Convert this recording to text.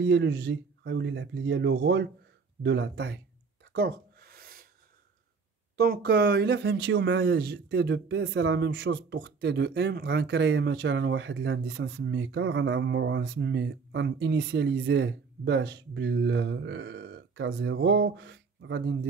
ليا le j، غيولي يلعب ليا le rôle de la taille, d'accord? Donc الا فهمتيو معايا T de P, c'est la même chose pour T de M. غنكريي مثلا واحد l'indice نسميه K، غنعمرو، غنسميه، غن initialiser باش بال K zéro غادي ندير.